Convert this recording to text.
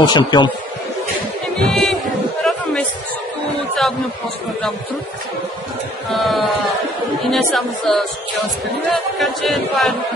Шампион. Еми, радваме се, защото цяла година положихме голям труд. И не само за Шампионска лига, така че това е едно.